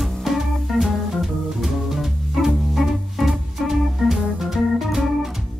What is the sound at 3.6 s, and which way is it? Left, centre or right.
Organ, centre.